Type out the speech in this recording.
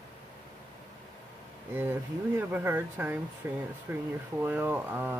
And if you have a hard time transferring your foil,